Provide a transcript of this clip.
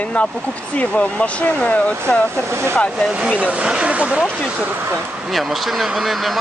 На покупців машини оця сертифікація зміни. Машини подорожчають через це? Ні, машини вони не.